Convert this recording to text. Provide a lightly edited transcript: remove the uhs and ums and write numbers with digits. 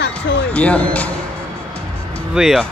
Yeah. Về à?